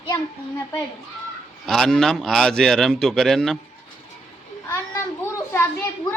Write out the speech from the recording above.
એમ મેં પડ્યું. આનું નામ, આ જે રમતું કરે એનું નામ? આનું નામ ભૂરું છે. આ બે ભૂરા.